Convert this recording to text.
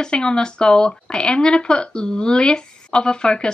On this goal, I am going to put less of a focus